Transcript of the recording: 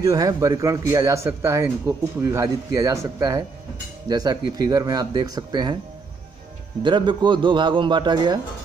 जो है वर्गीकरण किया जा सकता है, इनको उपविभाजित किया जा सकता है, जैसा कि फिगर में आप देख सकते हैं। द्रव्य को दो भागों में बांटा गया।